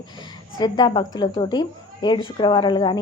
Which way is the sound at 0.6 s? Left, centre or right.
Centre.